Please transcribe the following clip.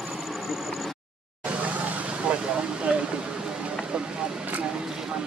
មិនទៅ.